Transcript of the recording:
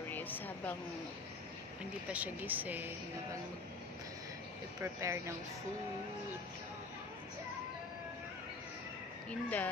Habang hindi pa siya gising, habang mag-prepare ng food. Inday.